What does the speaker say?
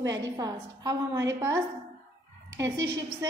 Very fast. अब हमारे पास ऐसे शिप्स।